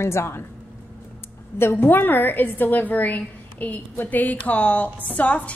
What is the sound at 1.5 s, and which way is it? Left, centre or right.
A woman's voice, left.